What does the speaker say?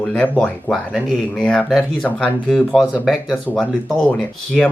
และบ่อยกว่านั่นเองนะครับและที่สำคัญคือพอเสือแบล็คจะสวนหรือโต้เนี่ยเคลียร์